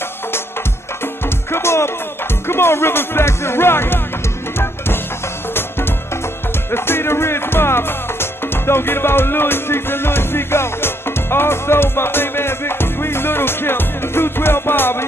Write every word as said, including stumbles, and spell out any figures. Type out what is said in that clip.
Come on, come on, Rhythm Section, rock. Let's see the Ridge Mob. Don't get about Little Cheeks and Little Chico. Also, my main man, Big Sweet Lil Kim, two twelve Mob.